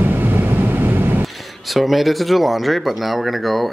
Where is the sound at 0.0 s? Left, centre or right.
Right.